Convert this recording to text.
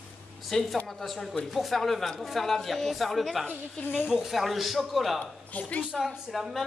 C'est une fermentation alcoolique. Pour faire le vin, pour faire la bière, pour faire le pain, pour faire le chocolat, pour tout ça, c'est la même.